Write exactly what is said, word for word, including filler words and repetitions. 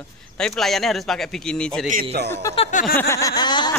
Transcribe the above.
Tapi pelayannya harus pakai bikini jadi Oke iki. Toh.